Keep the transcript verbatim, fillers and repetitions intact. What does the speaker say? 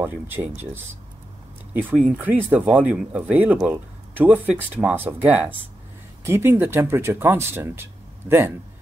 Volume changes. If we increase the volume available to a fixed mass of gas, keeping the temperature constant, then